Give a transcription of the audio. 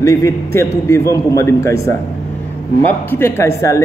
Leve tèt ou devan m pou mande m kay sa. M ap kite kay sa.